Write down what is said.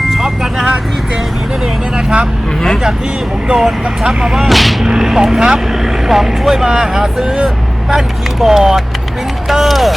ช็อปกันนะฮะที่ JB นั่นเองเนี่ยนะครับ อือฮึ หลังจากที่ผมโดนกำชับมาว่าพี่ป๋องครับพี่ป๋องช่วยมาหาซื้อแป้นคีย์บอร์ดปรินเตอร์